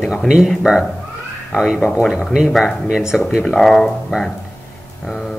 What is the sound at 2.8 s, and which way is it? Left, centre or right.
Speech, centre.